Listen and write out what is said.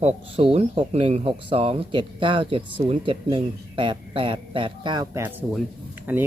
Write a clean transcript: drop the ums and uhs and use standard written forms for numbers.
60 61 62 79 70 71 88 89 80 อันนี้